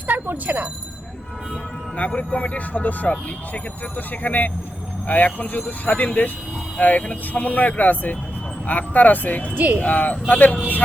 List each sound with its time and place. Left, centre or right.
0.1 s speech: right
2.0 s speech: left
9.6 s speech: right
9.8 s speech: left